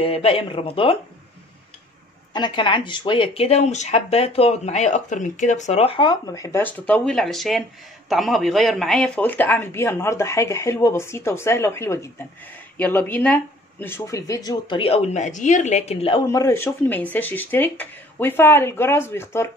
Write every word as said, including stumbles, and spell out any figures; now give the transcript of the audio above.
باقية من رمضان. أنا كان عندي شوية كده ومش حابة تقعد معايا أكتر من كده بصراحة، ما بحبهاش تطول علشان طعمها بيغير معايا، فقلت اعمل بيها النهارده حاجة حلوة بسيطة وسهلة وحلوه جدا. يلا بينا نشوف الفيديو والطريقة والمقادير، لكن لأول مرة يشوفني ما ينساش يشترك ويفعل الجرس ويختار.